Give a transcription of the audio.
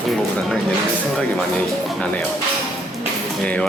거보다는 옛날 생각이 많이 나네요. 예.